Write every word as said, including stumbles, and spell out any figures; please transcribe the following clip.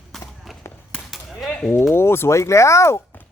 โอ้สวยอีกแล้ว